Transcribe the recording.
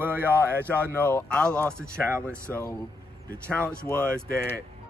Well, y'all, as y'all know, I lost the challenge. So the challenge was that